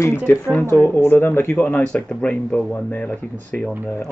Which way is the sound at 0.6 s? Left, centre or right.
Left.